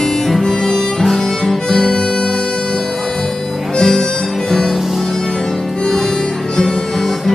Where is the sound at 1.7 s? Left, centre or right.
Left.